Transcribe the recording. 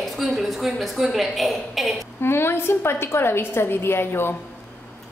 Escuincle, escuincle, escuincle, Muy simpático a la vista, diría yo.